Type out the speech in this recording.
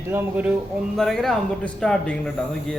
ഇത് നമുക്കൊരു 1.5 ഗ്രാം തൊട്ട് സ്റ്റാർട്ടിങ് ഉണ്ട് കേട്ടോ. നോക്കിയേ.